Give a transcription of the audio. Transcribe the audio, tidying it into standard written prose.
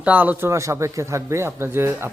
আলোচনা সাপেক্ষে থাকবে। আপনার যে।